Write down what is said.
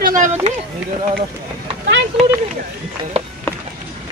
କାଇଁ କୋଉଠି?